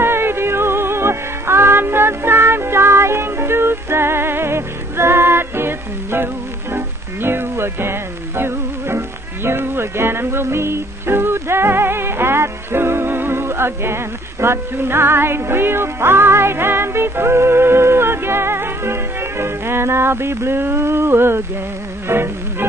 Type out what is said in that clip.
You. Honest, I'm dying to say that it's new, new again, you, you again, and we'll meet today at 2 again. But tonight we'll fight and be through again, and I'll be blue again.